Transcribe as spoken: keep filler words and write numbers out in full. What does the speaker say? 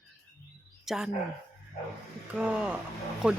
จันทร์ ก็คน